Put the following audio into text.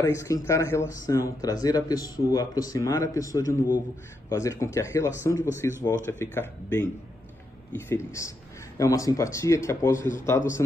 Esquentar a relação, trazer a pessoa, aproximar a pessoa de novo, fazer com que a relação de vocês volte a ficar bem e feliz. É uma simpatia que após o resultado você